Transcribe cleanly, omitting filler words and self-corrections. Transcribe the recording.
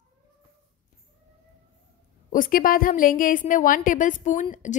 उसके बाद हम लेंगे इसमें 1 टेबलस्पून।